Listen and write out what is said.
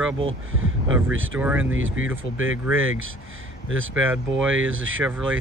Trouble of restoring these beautiful big rigs. This bad boy is a Chevrolet.